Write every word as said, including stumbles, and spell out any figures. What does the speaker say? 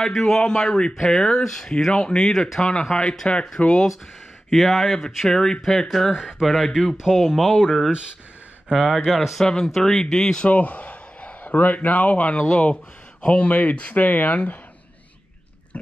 I do all my repairs. You don't need a ton of high-tech tools. Yeah, I have a cherry picker, but I do pull motors. Uh, I got a seven three diesel right now on a little homemade stand.